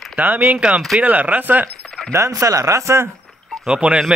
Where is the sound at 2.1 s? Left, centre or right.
Right.